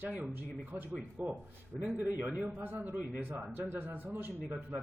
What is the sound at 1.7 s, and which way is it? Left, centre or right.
Speech, centre.